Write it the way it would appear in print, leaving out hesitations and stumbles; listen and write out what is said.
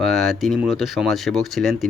তিনি মূলত সমাজসেবক ছিলেন। তিনি।